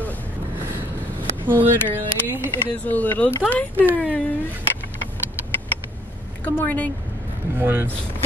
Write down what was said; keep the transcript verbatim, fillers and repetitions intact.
Literally, it is a little diner. Good morning. Good morning.